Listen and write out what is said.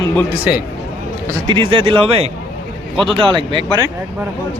বলতেছে। আচ্ছা, 30 দিয়ে দিলে হবে? কত দেওয়া লাগবে একবারে? একবারে।